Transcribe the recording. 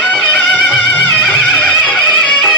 (no speech)